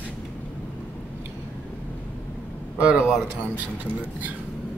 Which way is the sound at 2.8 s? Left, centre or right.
Right.